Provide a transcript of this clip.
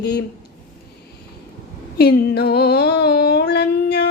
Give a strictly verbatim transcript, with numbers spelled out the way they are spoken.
ഇന്നോളം.